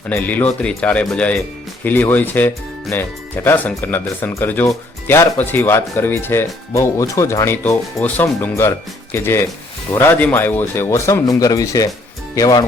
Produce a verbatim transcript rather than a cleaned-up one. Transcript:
અને લીલોતરી ચારે બજાએ ખીલી હોય છે અને જટાશંકરના દર્શન કરજો. ત્યાર પછી વાત કરવી છે બહુ ઓછો જાણીતો ઓસમ ડુંગર કે જે ધોરાજીમાં આવ્યો છે. ઓસમ ડુંગર વિશે કહેવાનું.